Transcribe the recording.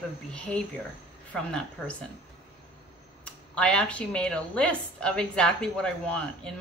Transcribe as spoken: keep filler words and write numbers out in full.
Of behavior from that person. I actually made a list of exactly what I want in